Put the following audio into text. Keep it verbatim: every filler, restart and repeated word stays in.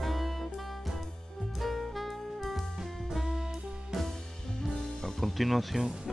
A continuación,